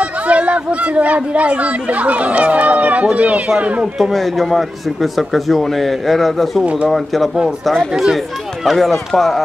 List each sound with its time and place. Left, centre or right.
0.0 s speech: right
4.1 s a man's voice: centre
6.6 s speech: right
7.4 s a man's voice: centre